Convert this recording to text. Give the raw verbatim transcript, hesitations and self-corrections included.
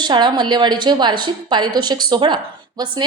शाळा मल्लेवाडीचे वार्षिक पारितोषिक सोहळा व स्नेह.